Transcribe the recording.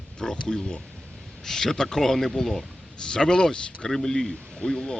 Про хуйло. Ще такого не було. Завелось в Кремлі хуйло.